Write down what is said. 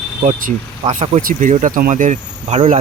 করছি। আশা করছি ভিডিওটা তোমাদের ভালো।